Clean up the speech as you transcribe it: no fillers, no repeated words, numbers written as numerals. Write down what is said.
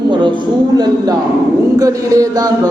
ரசூலல்லாஹ், உங்களிலே தான்.